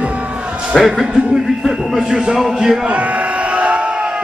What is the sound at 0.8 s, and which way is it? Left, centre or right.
Speech, centre.